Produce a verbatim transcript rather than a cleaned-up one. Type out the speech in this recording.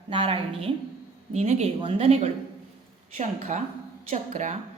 ನಾರಾಯಣಿಯೇ, ನಿನಗೆ ವಂದನೆಗಳು. ಶಂಖ, ಚಕ್ರ.